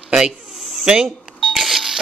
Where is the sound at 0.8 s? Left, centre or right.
Right.